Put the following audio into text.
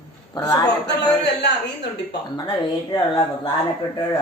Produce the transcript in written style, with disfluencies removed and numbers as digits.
പക്ഷെ പുറത്തുള്ളവരും എല്ലാം അറിയുന്നുണ്ട് ഇപ്പം. നമ്മുടെ വീട്ടിലുള്ള പ്രധാനപ്പെട്ടവർ.